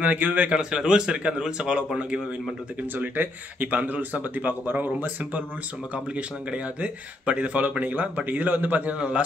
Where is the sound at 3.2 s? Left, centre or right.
Right.